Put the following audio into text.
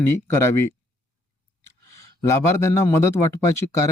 करावी. लाभार्थ्यांना मदत वाटपाची.